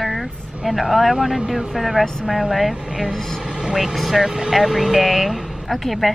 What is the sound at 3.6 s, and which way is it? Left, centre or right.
A woman's voice, right.